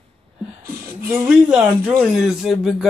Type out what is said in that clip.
The reason I'm doing this is because